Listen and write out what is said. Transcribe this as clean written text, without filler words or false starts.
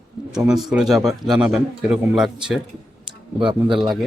Comments করে জানাবেন কীরকম লাগছে বা আপনাদের লাগে।